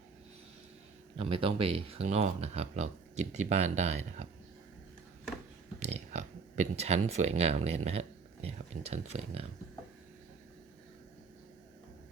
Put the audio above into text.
เราไม่ต้องไปข้างนอกนะครับ เรากินที่บ้านได้นะครับ นี่ครับ เป็นชั้นสวยงามเลยเห็นไหมฮะนี่ครับเป็นชั้นสวยงาม